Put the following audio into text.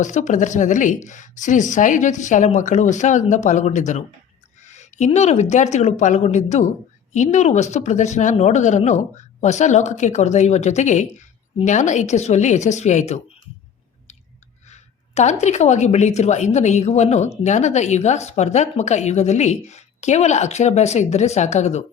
ವಸ್ತು ಪ್ರದರ್ಶನದಲ್ಲಿ ಶ್ರೀ ಸಾಯಿ ಜ್ಯೋತಿ ಶಾಲಾ ಮಕ್ಕಳು ಉತ್ಸಾಹದಿಂದ ಪಾಲ್ಗೊಂಡಿದ್ದರು. 200 ವಿದ್ಯಾರ್ಥಿಗಳು ಪಾಲ್ಗೊಂಡಿದ್ದು, 200 ವಸ್ತು ಪ್ರದರ್ಶನ ನೋಡುಗರನ್ನು ಹೊಸ ಲೋಕಕ್ಕೆ ಕರೆದೊಯ್ಯುವ ಜೊತೆಗೆ ಜ್ಞಾನ ಹೆಚ್ಚಿಸುವಲ್ಲಿ ಯಶಸ್ವಿಯಾಯಿತು. ತಾಂತ್ರಿಕವಾಗಿ ಬೆಳೆಯುತ್ತಿರುವ ಇಂದಿನ ಯುಗವನ್ನು ಜ್ಞಾನದ ಯುಗ. ಸ್ಪರ್ಧಾತ್ಮಕ ಯುಗದಲ್ಲಿ ಕೇವಲ ಅಕ್ಷರಾಭ್ಯಾಸ ಇದ್ದರೆ ಸಾಕಾಗದು.